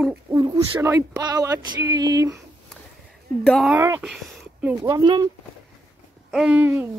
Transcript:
Urušenoj palači. Da, uglavnom.